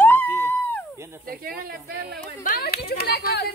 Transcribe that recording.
¿De quién es la perla, güey? ¡Vamos, chichuflecos!